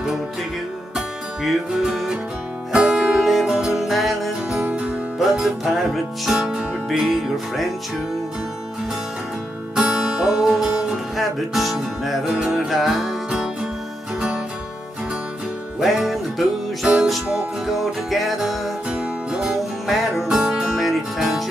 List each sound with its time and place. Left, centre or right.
0.9 s music: centre
4.6 s music: right
5.2 s music: centre
9.8 s music: centre
12.3 s music: centre
15.8 s music: centre